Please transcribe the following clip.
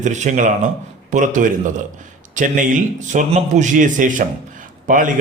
ദൃശ്യങ്ങളാണ് പുറത്തുവരുന്നത്. ചെന്നൈയിൽ സ്വർണം പൂശിയ ശേഷം പാളികൾ.